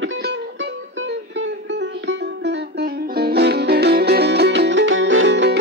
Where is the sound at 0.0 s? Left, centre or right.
Right.